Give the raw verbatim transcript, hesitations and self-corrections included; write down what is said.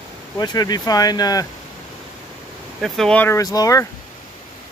Which would be fine uh, if the water was lower.